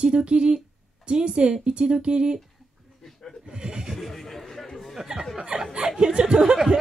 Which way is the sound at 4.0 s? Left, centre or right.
Centre.